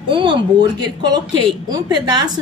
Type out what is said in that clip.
Um hambúrguer, coloquei um pedaço